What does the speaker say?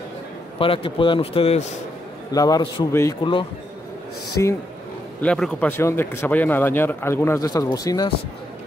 Para que puedan ustedes lavar su vehículo sin la preocupación de que se vayan a dañar algunas de estas bocinas.